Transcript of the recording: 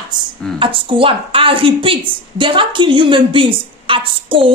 At SCOAN. I repeat, they are killing human beings at SCOAN.